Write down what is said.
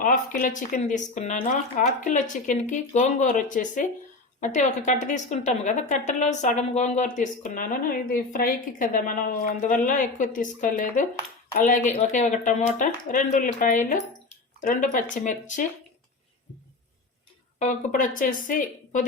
Half kilo chicken తీసుకున్నాను. Half kilo చికెన్కి గోంగూర వచ్చేసి, అంటే ఒక కట్ట తీసుకుంటాము కదా, కట్టలో సగం గోంగూర తీసుకున్నాను. ఇది ఫ్రైకి కదా మనం, అందువల్ల ఎక్కువ తీసుకోలేదు. అలాగే ఒకే ఒక టమోటా, 2 ఉల్లిపాయలు, 2 పచ్చిమిర్చి, ఇప్పుడు వచ్చేసి.